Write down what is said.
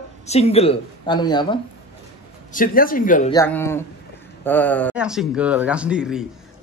Single, anunya apa? Seatnya single, yang single, yang sendiri.